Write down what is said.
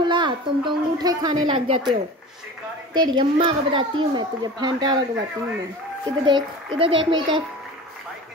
खुला, तुम तो अंगूठे खाने लग जाते हो। तेरी अम्मा को बताती हूँ मैं तुझे, फैंटा लगवाती हूँ मैं। इधर देख, इधर देख मेरी तरफ।